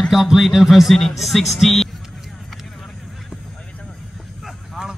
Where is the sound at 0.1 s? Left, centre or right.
Centre.